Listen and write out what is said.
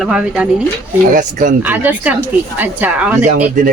ভালোভাবে জানিনি। আগস্ট ক্রান্তি। আগস্ট ক্রান্তি, আচ্ছা, আমাদের। নিজামুদ্দিন।